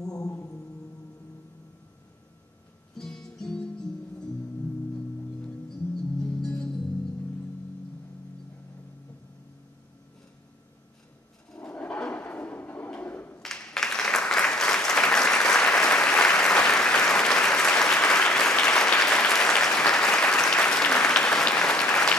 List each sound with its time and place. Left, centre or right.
0.0 s mantra: left
3.0 s music: centre
6.2 s music: centre
11.5 s a sound: centre
13.4 s applause: centre